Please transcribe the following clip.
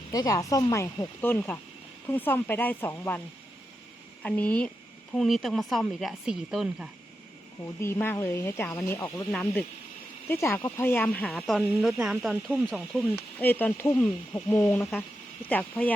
เจ๊จ๋าซ่อมใหม่6ต้นค่ะ เพิ่งซ่อมไปได้2วัน อันนี้พรุ่งนี้ต้องมาซ่อมอีกละ4ต้นค่ะ โหดีมากเลยเจ๊จ๋าวันนี้ออกรดน้ำดึก เจ๊จ๋าก็พยายามหาตอนรดน้ำตอนทุ่ม2ทุ่มเอ้ยตอนทุ่ม6โมงนะคะเจ๊จ๋าพยายาม